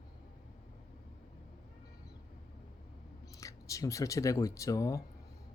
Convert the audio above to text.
지금 설치되고 있죠.